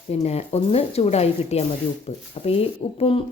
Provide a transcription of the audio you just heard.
പിന്നെ ഒന്ന് ചൂടായി കിട്ടിയാൽ മതി ഉപ്പ്. അപ്പോൾ ഈ ഉപ്പും